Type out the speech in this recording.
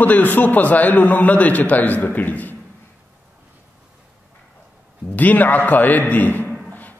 د یو څو فضایلو نوم نه دی چې تا یې زده کړي دي. دین عقاید دي.